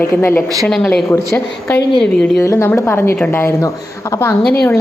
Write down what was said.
ലക്ഷണങ്ങളെക്കുറിച്ച് കഴിഞ്ഞൊരു വീഡിയോയിൽ നമ്മൾ പറഞ്ഞിട്ടുണ്ടായിരുന്നു. അപ്പോൾ അങ്ങനെയുള്ള